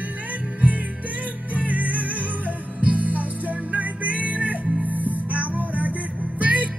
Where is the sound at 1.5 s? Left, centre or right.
Right.